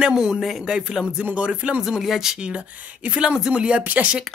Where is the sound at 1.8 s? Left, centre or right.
Centre.